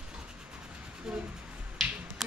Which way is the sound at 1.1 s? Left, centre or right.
Centre.